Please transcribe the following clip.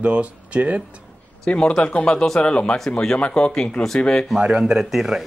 2 Jet. Sí, Mortal Kombat 2 era lo máximo. Yo me acuerdo que inclusive Mario Andretti.